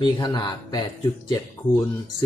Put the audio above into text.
มีขนาด 8.7 คูณ